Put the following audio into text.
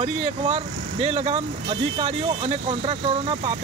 ફરી એકવાર બેલગામ અધિકારીઓ અને કોન્ટ્રાક્ટરોના પાપે.